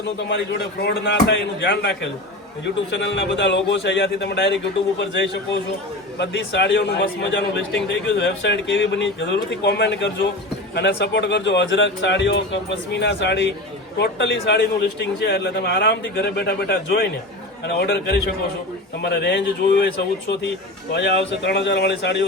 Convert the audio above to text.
તમારી જોડે ફ્રોડ ના થાય એનું ધ્યાન રાખેલું. યુટ્યુબ ચેનલના બધા લોગો છે, અહીંયાથી તમે ડાયરેક્ટ યુટ્યુબ ઉપર જઈ શકો છો. બધી સાડીઓનું મસ્ત મજાનું લિસ્ટિંગ થઈ ગયું છે. વેબસાઇટ કેવી બની, જરૂરથી કોમેન્ટ કરજો અને સપોર્ટ કરજો. અજરક સાડીઓ, પશ્મિના સાડી, ટોટલી સાડીનું લિસ્ટિંગ છે, એટલે તમે આરામથી ઘરે બેઠા બેઠા જોઈને અને ઓર્ડર કરી શકો છો. તમારે રેન્જ જોવી હોય 1400થી, તો અહીંયા આવશે 3000 વાળી સાડીઓ.